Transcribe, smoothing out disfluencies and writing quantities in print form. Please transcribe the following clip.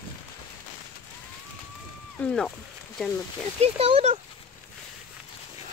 No, ya no tiene. Aquí está uno.